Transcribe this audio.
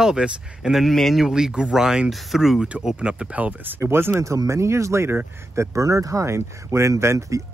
Pelvis and then manually grind through to open up the pelvis. It wasn't until many years later that Bernard Heine would invent the